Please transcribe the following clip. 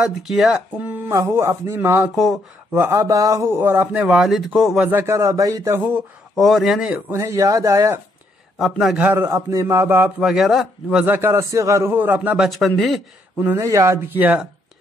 किया उम्महू अपनी माँ को, व अबाहू और अपने वालिद को, व ज़कर बैतहू और यानी उन्हें याद आया अपना घर, अपने माँ बाप वगैरह, व ज़कर सिगरहू और अपना बचपन भी उन्होंने याद किया।